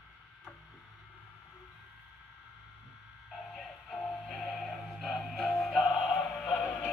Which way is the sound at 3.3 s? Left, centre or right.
Centre.